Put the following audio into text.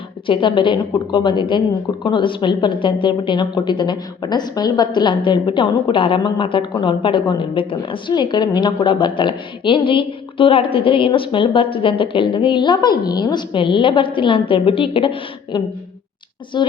ಚೇತ ಬೇರೆ ಏನೋ ಕುಡ್ಕೊಂಬಂದಿದ್ದೆ, ನೀನು ಕುಡ್ಕೊಂಡು ಹೋದ್ರೆ ಸ್ಮೆಲ್ ಬರುತ್ತೆ ಅಂತ ಹೇಳ್ಬಿಟ್ಟು ಏನೋ ಕೊಟ್ಟಿದ್ದಾನೆ, ಒಟ್ನಲ್ಲಿ ಸ್ಮೆಲ್ ಬರ್ತಿಲ್ಲ ಅಂತ ಹೇಳ್ಬಿಟ್ಟು ಅವನು ಕೂಡ ಆರಾಮಾಗಿ ಮಾತಾಡ್ಕೊಂಡು ಅವ್ನ ಪಾಡಿಗೆ ಅವ್ನು ಇರ್ಬೇಕಂದ್ರೆ ಅಷ್ಟರಲ್ಲಿ ಈ ಕಡೆ ಮೀನಾ ಕೂಡ ಬರ್ತಾಳೆ. ಏನು ರೀ ತೂರಾಡ್ತಿದ್ರೆ ಏನೋ ಸ್ಮೆಲ್ ಬರ್ತಿದೆ ಅಂತ ಕೇಳಿದಾಗ, ಇಲ್ಲಪ್ಪ ಏನು ಸ್ಮೆಲ್ಲೇ ಬರ್ತಿಲ್ಲ ಅಂತ ಹೇಳ್ಬಿಟ್ಟು ಈ ಕಡೆ ಸೂರ್ಯ.